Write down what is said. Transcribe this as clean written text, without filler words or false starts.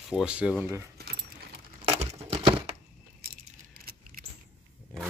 4-cylinder. And